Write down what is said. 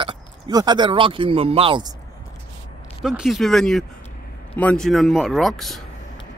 You had a rock in my mouth. Don't kiss me when you munching on my rocks.